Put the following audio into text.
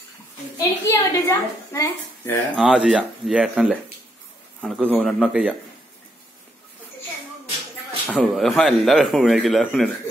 എനിക്ക് ചെയ്യാൻ പറ്റുക? ആ ചെയ്യാം, ചേട്ടനല്ലേ, അനക്ക് സോനേട്ടനൊക്കെ ചെയ്യാം. എല്ലാം.